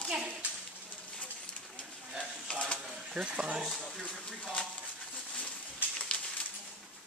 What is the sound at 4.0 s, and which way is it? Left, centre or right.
Speech, centre.